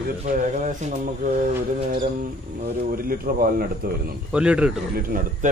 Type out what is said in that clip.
ഇതിപ്പോൾ ഏകദേശം നമുക്ക് ഒരു നേരം ഒരു ലിറ്റർ പാലിനടുത്ത് വരുന്നുണ്ട്. 1 ലിറ്റർ കിട്ടും. 1 ലിറ്ററിനടുത്തേ.